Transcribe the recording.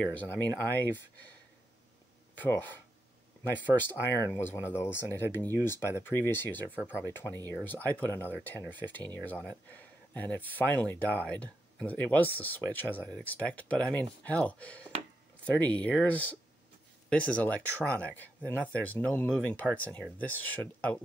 And I mean, my first iron was one of those, and it had been used by the previous user for probably 20 years. I put another 10 or 15 years on it, and it finally died. And it was the switch, as I'd expect, but I mean, hell, 30 years? This is electronic. There's no moving parts in here. This should outlive.